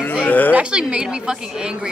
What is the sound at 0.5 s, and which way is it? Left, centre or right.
Speech, centre.